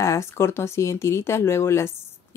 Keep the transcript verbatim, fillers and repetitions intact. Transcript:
Las corto así en tiritas, luego las